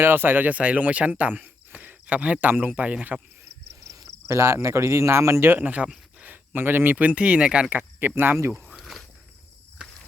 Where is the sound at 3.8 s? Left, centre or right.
Right.